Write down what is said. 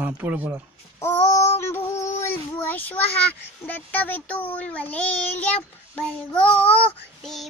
हां, पुढे बोला. ओम भूर्भुवः स्वः दत्तवितुर्वरेण्यं भर्गो.